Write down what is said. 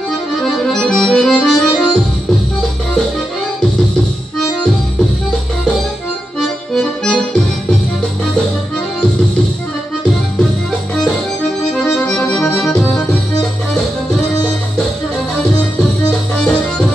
(no speech)